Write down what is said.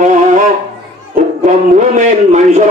Uggwá mumin maincór